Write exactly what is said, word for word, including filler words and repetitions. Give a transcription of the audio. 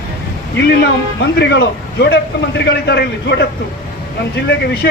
ಇಲ್ಲಿನ ಮಂತ್ರಿಗಳು, ಜೋಡೆತ್ತು ಮಂತ್ರಿಗಳಿದ್ದಾರೆ ಇಲ್ಲಿ, ಜೋಡೆತ್ತು ನಮ್ಮ ಜಿಲ್ಲೆಗೆ ವಿಶೇಷ.